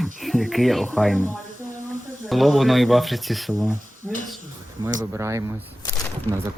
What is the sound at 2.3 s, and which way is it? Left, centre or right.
Speech, centre.